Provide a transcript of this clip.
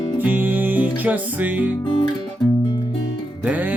Ті часи, де.